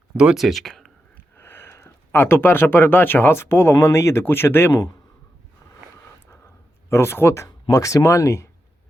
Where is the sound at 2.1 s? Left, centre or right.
Left.